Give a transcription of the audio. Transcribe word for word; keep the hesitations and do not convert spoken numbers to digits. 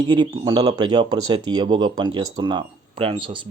కనిగిరి మండల ప్రజా పరిషత్ ఏవోగా పనిచేస్తున్న ఫ్రాన్సిస్.